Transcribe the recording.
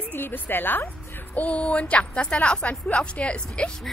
Ist die liebe Stella. Und ja, da Stella auch so ein Frühaufsteher ist wie ich,